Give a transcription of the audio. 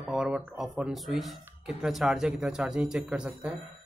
Power off on switch, कितना charge है कितना चार्ज नहीं चेक कर सकते हैं।